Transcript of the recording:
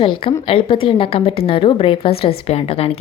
Welcome. എളുപ്പത്തിൽ ഉണ്ടാക്കാൻ പറ്റുന്ന ഒരു ബ്രേക്ക്ഫാസ്റ്റ് റെസിപ്പിയാണ് കേട്ടോ കാണിക്കുന്നത്.